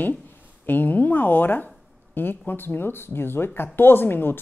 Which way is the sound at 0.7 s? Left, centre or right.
Left.